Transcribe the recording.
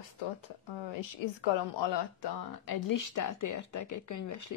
És izgalom alatt egy listát értek, egy könyves.